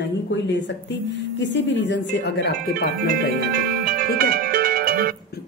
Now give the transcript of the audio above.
नहीं कोई ले सकती किसी भी रीजन से अगर आपके पार्टनर गए हैं तो, ठीक है।